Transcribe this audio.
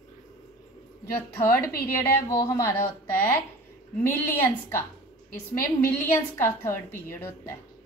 जो third period है वो हमारा होता है मिलियंस का, इसमें मिलियंस का थर्ड पीरियड होता है।